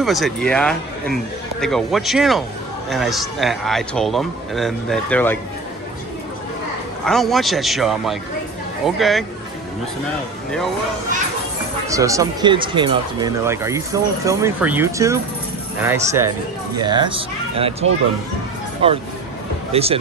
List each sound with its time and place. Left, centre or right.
0.0 s a man's voice: centre
7.1 s a man's voice: centre
11.9 s speech: centre
19.7 s speech: centre